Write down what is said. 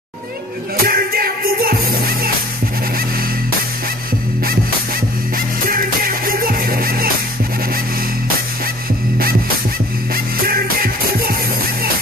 Turn down for what? Turn down for what? Turn down for what?